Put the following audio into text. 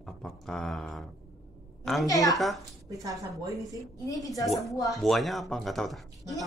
Apakah anggur kah? Pizza rasa buah ini sih. Ini pizza rasa buah. Buahnya apa? Nggak tahu tah. Ini.